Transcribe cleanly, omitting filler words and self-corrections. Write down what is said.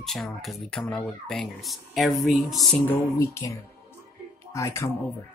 Channel because we coming out with bangers every single weekend. I come over.